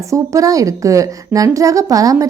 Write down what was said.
சூப்பராக இருக்கு. நன்றாக பராமரி.